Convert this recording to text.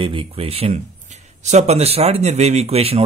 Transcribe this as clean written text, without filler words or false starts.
Equation. So அப்போ அந்த ஷ்ராடிஞ்சர் wave ஈக்குவேஷனோட